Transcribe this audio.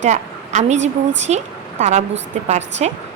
এটা আমি যে বলছি তারা বুঝতে পারছে।